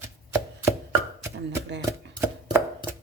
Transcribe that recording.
ตำแหลกๆ